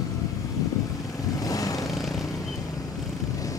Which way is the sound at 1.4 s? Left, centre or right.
Left.